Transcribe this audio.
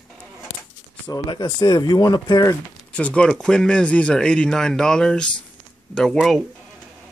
So like I said, if you want a pair, just go to Quinman's. These are $89. They're well.